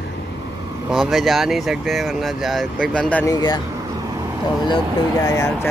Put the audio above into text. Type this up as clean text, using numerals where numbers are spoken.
वहाँ पे जा नहीं सकते, वरना कोई बंदा नहीं गया तो हम लोग क्यों जाए यार।